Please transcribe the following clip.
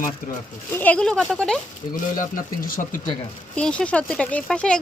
মাত্র আপু। এগুলো কত করে? এগুলো হলো আপনার 370 টাকা। 370 টাকা। এই পাশে।